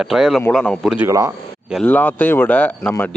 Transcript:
Trailer மூலம் நம்ம புரிஞ்சுக்கலாம். எல்லாத்தையும் விட நம்ம.